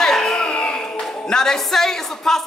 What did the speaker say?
Now they say it's a possibility.